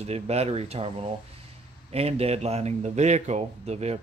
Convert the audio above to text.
Battery terminal and deadlining the vehicle.